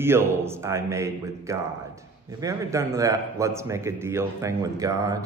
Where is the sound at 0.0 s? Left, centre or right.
Centre.